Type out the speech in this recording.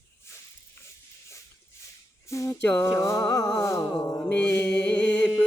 Cho mi.